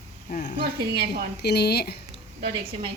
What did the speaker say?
นวดคือยังไงพร ทีนี้ ดอเด็กใช่ไหม